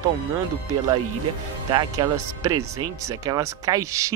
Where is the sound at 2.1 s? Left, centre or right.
Right.